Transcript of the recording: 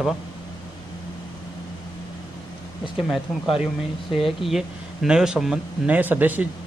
इसके महत्वपूर्ण कार्यों में से है कि ये नए सदस्य।